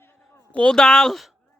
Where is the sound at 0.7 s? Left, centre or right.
Centre.